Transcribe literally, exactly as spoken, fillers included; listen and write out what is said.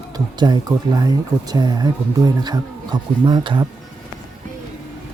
ถูกใจกดไลค์กดแชร์ให้ผมด้วยนะครับ ขอบคุณมากครับ